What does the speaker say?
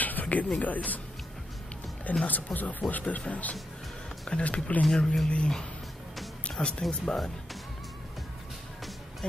Forgive me, guys. I'm not supposed to have four best friends. Because there's people in here really has things bad.